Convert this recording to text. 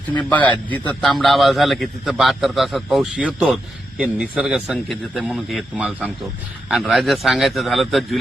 तुम्ही बघा, जिथं तांबडा आभाळ झालं की तिथं 72 तासात पाऊस येतोच. हे निसर्ग संकेत देते म्हणून हे तुम्हाला सांगतो. आणि राज्यात सांगायचं झालं तर जुलै.